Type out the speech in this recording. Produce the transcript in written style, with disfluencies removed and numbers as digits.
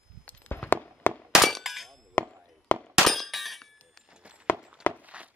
About that much. It's on the rise.